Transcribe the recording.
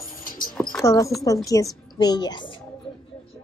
Todas estas guías bellas.